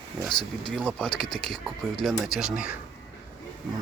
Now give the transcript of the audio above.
Я собі дві лопатки таких купив для натяжних.